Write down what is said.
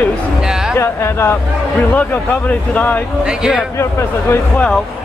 Yeah. Yeah, and we love your company tonight. Thank you. Here at Beerfest 2012.